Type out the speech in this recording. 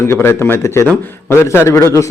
ప్రయత్నం అయితే చేద్దాం. మొదటిసారి వీడియో చూస్తే.